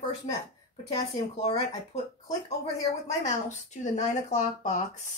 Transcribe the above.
First met. Potassium chloride. I click over here with my mouse to the 9 o'clock box.